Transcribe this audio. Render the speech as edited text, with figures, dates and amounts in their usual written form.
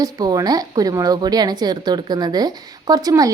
Spoon കുരുമുളക് പൊടിയാണ് ചേർത്ത് കൊടുക്കുന്നത്. കുറച്ച് മല്ലി.